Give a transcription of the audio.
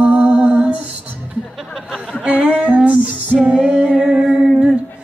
And stared.